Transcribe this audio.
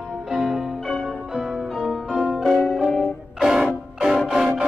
(no speech)